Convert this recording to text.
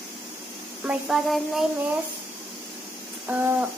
My father's name is.